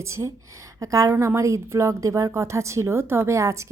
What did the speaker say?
কারণ আমার ঈদ ব্লগ দেবার কথা ছিল, তবে আজকে।